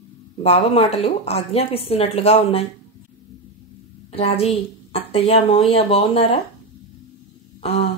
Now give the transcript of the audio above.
బావ మాటలు ఆజ్ఞాపిస్తున్నట్లుగా ఉన్నాయి. రాజీ, అత్తయ్య మావయ్య బాగున్నారా?